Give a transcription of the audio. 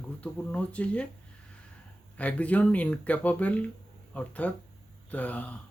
গুরুত্বপূর্ণ হচ্ছে যে একজন ইনক্যাপাবেল, অর্থাৎ